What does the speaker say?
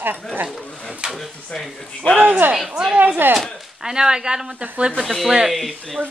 It's the same. What is it? What is it? I know, I got him with the flip with the flip.